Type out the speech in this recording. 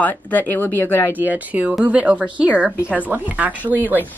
That it would be a good idea to move it over here because let me actually like